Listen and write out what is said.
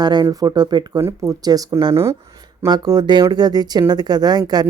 Narayana photo పెట్టుకొని పూజ చేసుకున్నాను. మాకు దేవుడి గది చిన్నది కదా, ఇంకా.